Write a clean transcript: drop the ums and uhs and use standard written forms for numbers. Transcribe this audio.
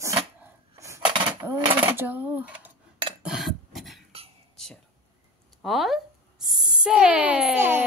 ओए रुक जाओ। चलो, ऑल सेट।